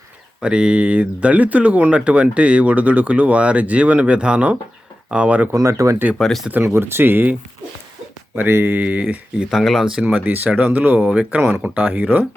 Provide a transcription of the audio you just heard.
మరి దళితులకు ఉన్నటువంటి ఒడిదుడుకులు, వారి జీవన విధానం, వారికి ఉన్నటువంటి పరిస్థితుల గురించి మరి ఈ తంగలాన్ సినిమా తీశాడు. అందులో విక్రమ్ అనుకుంటా హీరో.